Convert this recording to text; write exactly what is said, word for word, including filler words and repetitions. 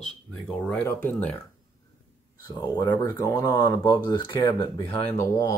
They go right up in there. So whatever's going on above this cabinet behind the wall.